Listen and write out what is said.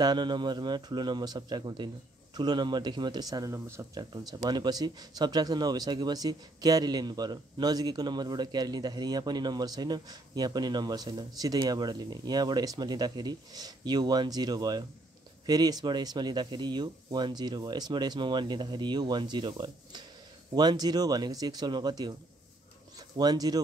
सानो नम्बरमा ठुलो नम्बर सब्ट्र्याक्ट हुँदैन, ठुलो नम्बरदेखि मात्रै सानो नम्बर सब्ट्र्याक्ट हुन्छ। भनेपछि सब्ट्र्याक्सन नभइसकेपछि क्यारी लिनु पर्यो। नजिकैको नम्बरबाट क्यारी लिँदाखेरि यहाँ पनि नम्बर छैन, यहाँ पनि नम्बर छैन, सिधै यहाँबाट लिने। यहाँबाट यसमा लिँदाखेरि यो 1 0 भयो, फेरि यसबाट यसमा लिँदाखेरि यो 1 0 भयो, यसबाट यसमा 1 लिँदाखेरि यो 1 0 भयो। 1 0 भनेको चाहिँ एक्चुअलमा कति हो? 1 0।